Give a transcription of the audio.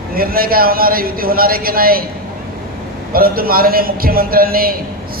निर्णय काय होणार आहे, युती होणार आहे की नाही. परंतु माननीय मुख्यमंत्र्यांनी.